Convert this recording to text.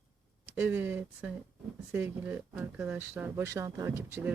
Evet sevgili arkadaşlar, Başak'ın takipçileri.